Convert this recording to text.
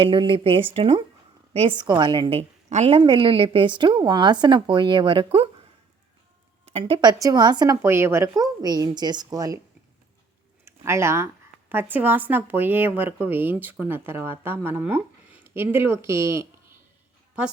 వెల్లుల్లి పేస్టును వేసుకోవాలండి. అల్లం వెల్లుల్లి పేస్టు వాసన పోయే వరకు, అంటే పచ్చి వాసన పోయే వరకు వేయించేసుకోవాలి. అలా పచ్చి వాసన పోయే వరకు వేయించుకున్న తర్వాత మనము ఇందులోకి